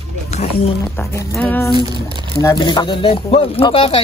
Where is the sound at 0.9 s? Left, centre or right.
Centre.